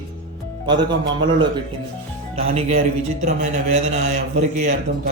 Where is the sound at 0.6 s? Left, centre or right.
Centre.